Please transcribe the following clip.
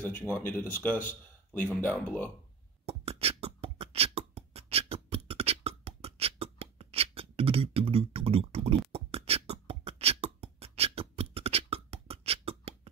That you want me to discuss, leave them down below.